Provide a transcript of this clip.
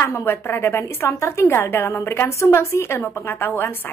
Membuat peradaban Islam tertinggal dalam memberikan sumbangsih ilmu pengetahuan.